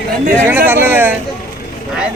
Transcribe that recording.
పర్లేదా?